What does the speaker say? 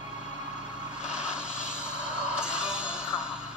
Devil May Cry.